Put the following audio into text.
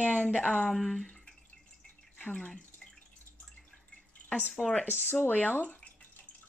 And hang on. As for soil,